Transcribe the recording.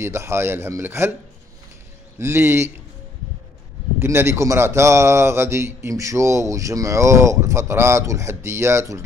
ضحايا الهم الكحل اللي قلنا لكم راه تا غادي يمشوا ويجمعوا الفترات والحديات.